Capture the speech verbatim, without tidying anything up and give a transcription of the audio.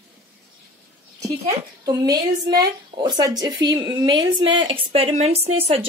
ठीक है, तो मेल्स में और सज मेल्स में एक्सपेरिमेंट्स ने।